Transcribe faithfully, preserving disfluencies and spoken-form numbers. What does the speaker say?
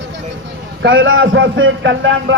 कैलासवासी कल्याण.